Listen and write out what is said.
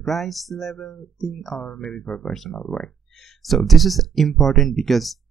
Price level thing or maybe for personal work. So this is important because